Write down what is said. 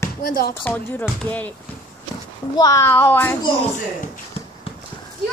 Window. Told you to get it. Wow. Two goals in.